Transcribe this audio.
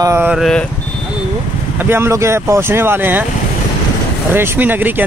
और अभी हम लोग पहुंचने वाले हैं रेशमी नगरी के।